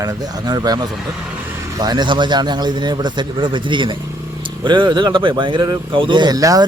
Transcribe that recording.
അങ്ങനെ ഒരു ഫേമസ് ഉണ്ട്. അപ്പോൾ അതിനെ സംബന്ധിച്ചാണ് ഞങ്ങൾ ഇതിനെ ഇവിടെ വെച്ചിരിക്കുന്നത്. ഒരു ഇത് കണ്ടപ്പോ ഭയങ്കര ഒരു കൗതുകം. എല്ലാവരും.